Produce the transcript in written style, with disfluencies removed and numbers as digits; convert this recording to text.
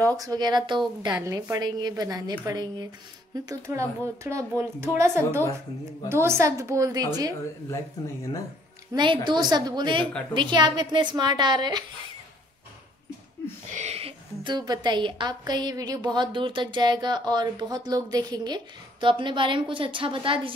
Blogs वगैरह तो डालने पड़ेंगे, बनाने पड़ेंगे, तो थोड़ा सा दो शब्द बोल दीजिए। लाइक तो नहीं है ना? नहीं, दो शब्द बोले। देखिए आप कितने स्मार्ट आ रहे हैं। तो बताइए, आपका ये वीडियो बहुत दूर तक जाएगा और बहुत लोग देखेंगे, तो अपने बारे में कुछ अच्छा बता दीजिए।